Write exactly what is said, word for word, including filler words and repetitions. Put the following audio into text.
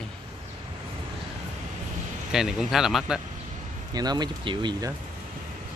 Cây này cũng khá là mắc đó, nghe nói mấy chục triệu gì đó.